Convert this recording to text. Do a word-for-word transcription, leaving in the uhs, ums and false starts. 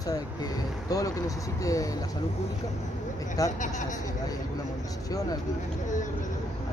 Que todo lo que necesite la salud pública, estar, o sea, si hay alguna movilización, algún,